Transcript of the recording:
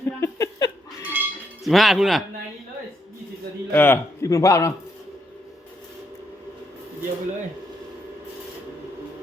15คุณอ่ะ ในนี้เลย20 นาทีเลย เออที่คุณภาพเนาะ เดียวไปเลย